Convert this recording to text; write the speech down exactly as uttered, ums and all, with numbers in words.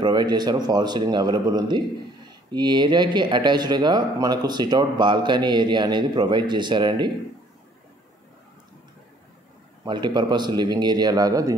Provide చేశారు. Fall ceiling available ఉంది. ఈ ఏరియాకి అటాచ్డ్గా మనకు sit-out balcony area అనేది ప్రొవైడ్ చేశారండి. Multipurpose living area లాగా దీన్ని.